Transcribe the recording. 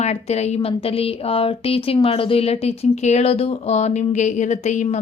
ಮಾಡ್ತೀರಾ ಈ ಮಂತಲ್ಲಿ. ಟೀಚಿಂಗ್ ಮಾಡೋದು ಇಲ್ಲ ಟೀಚಿಂಗ್ ಕೇಳೋದು ನಿಮಗೆ ಇರುತ್ತೆ ಈ.